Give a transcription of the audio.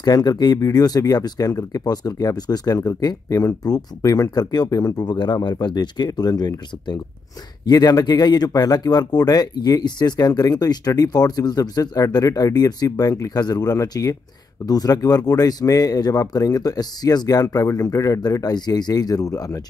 Scan करके, ये video से भी आप स्कैन करके, पॉज करके आप इसको स्कैन करके पेमेंट करके और पेमेंट प्रूफ वगैरह हमारे पास भेज के तुरंत ज्वाइन कर सकते हैं। ये ध्यान रखिएगा, ये जो पहला QR code है ये इससे स्कैन करेंगे तो study for civil services @IDFC bank लिखा जरूर आना चाहिए। दूसरा QR code है, इसमें जब आप करेंगे तो SCS Gyan private limited @ICICI जरूर आना चाहिए।